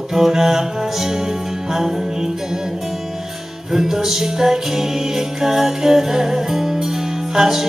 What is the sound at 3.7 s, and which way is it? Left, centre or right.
Music, centre.